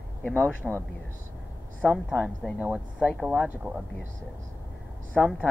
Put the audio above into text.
emotional abuse. Sometimes they know what psychological abuse is. Sometimes.